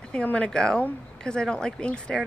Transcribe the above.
I think I'm gonna go because I don't like being stared